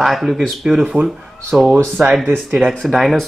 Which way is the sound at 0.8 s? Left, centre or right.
Right.